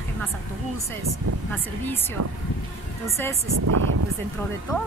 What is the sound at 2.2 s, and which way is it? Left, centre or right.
Speech, right.